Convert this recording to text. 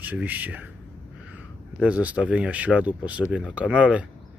Oczywiście do zostawienia śladu po sobie na kanale.